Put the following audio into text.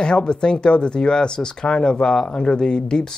Can't help but think, though, that the U.S. is kind of under the deep